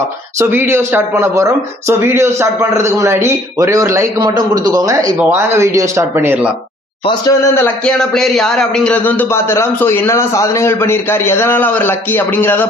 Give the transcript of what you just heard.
So video start பண்ண போறோம். So video start பண்றதுக்கு முன்னாடி ஒரே ஒரு லைக் மட்டும் கொடுத்துக்கோங்க. இப்போ வாங்க வீடியோ ஸ்டார்ட் பண்ணிடலாம். ஃபர்ஸ்ட் வந்து அந்த லக்கியான பிளேயர் யார் அப்படிங்கறது வந்து பாத்துடலாம். ஸோ என்னெல்லாம் சாதனைகள் பண்ணியிருக்காரு, எதனால அவர் லக்கி அப்படிங்கிறத.